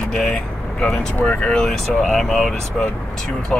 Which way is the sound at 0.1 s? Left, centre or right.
Centre.